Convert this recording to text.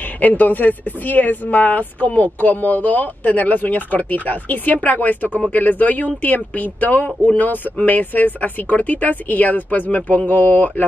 Entonces sí es más como cómodo tener las uñas cortitas. Y siempre hago esto, como que les doy un tiempito, unos meses así cortitas, y ya después me pongo las